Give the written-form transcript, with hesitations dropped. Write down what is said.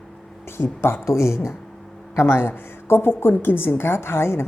ถีบปากตัวเองอะ ทำไมอะก็พวกคุณกินสินค้าไทยนะ